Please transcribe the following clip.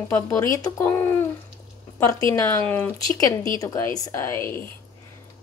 Paborito kong parte ng chicken dito guys ay